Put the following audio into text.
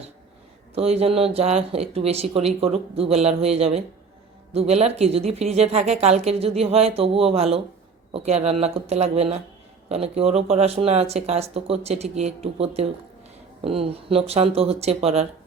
তো ওই জন্য যা একটু বেশি করেই করুক, দুবেলার হয়ে যাবে। দুবেলার কি যদি ফ্রিজে থাকে, কালকের যদি হয় তবুও ভালো, ওকে আর রান্না করতে লাগবে না। কেন কি ওরও পড়াশোনা আছে, কাজ তো করছে ঠিকই, একটু পড়তে নোকসান তো হচ্ছে পড়ার।